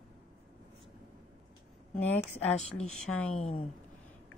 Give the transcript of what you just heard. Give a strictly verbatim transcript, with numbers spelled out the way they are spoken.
Next, Ashley Shine.